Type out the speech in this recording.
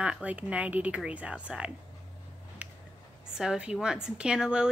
Not like 90 degrees outside. So if you want some Cannalily